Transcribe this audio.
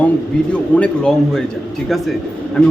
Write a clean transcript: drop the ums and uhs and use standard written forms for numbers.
Video অনেক long হয়ে যায়, ঠিক আছে? আমি।